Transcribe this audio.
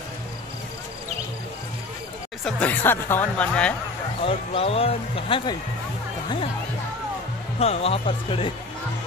देख सकते हो यहाँ रावण मारने आए। और रावण कहाँ है भाई, कहाँ है? हाँ वहाँ पर खड़े।